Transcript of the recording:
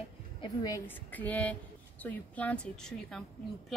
Everywhere is clear. So you plant a tree, you plant.